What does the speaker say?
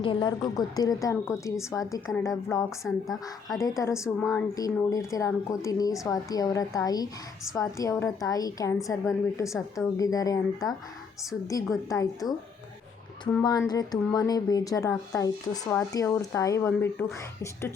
ಎಲ್ಲರಿಗೂ ಗೊತ್ತಿರುತ್ತೆ ಅನ್ಕೋತೀನಿ ಸ್ವಾತಿ ಕನ್ನಡ ವ್ಲಾಗ್ಸ್ ಅಂತ. ಅದೇ ಥರ ಸುಮಾ ಆಂಟಿ ನೋಡಿರ್ತೀರ ಅನ್ಕೋತೀನಿ. ಸ್ವಾತಿ ಅವರ ತಾಯಿ ಕ್ಯಾನ್ಸರ್ ಬಂದುಬಿಟ್ಟು ಸತ್ತೋಗಿದ್ದಾರೆ ಅಂತ ಸುದ್ದಿ ಗೊತ್ತಾಯಿತು. ತುಂಬ ಅಂದರೆ ತುಂಬಾ ಬೇಜಾರಾಗ್ತಾಯಿತ್ತು. ಸ್ವಾತಿ ಅವ್ರ ತಾಯಿ ಬಂದುಬಿಟ್ಟು ಎಷ್ಟು.